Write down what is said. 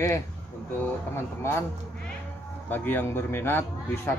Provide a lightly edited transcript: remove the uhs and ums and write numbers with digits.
Oke, untuk teman-teman bagi yang berminat bisa